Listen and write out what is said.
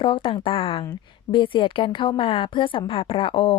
โรคต่างๆ เบียดเสียดกันเข้ามาเพื่อสัมผัสพระองค์